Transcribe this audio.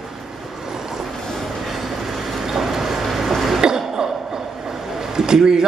Kiwi.